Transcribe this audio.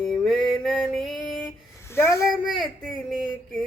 నీవేనని గళమెత్తి.